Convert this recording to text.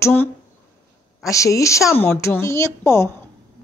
Àṣèyí ṣàmọ́dún. Yín pọ̀.